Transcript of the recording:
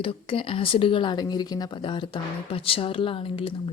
ഇതൊക്കെ ആസിഡുകൾ അടങ്ങിയിരിക്കുന്ന പദാർത്ഥമാണ്. ഇപ്പം അച്ചാറിലാണെങ്കിൽ നമ്മൾ